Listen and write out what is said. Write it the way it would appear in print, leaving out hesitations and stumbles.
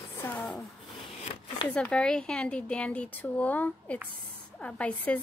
So this is a very handy dandy tool. It's by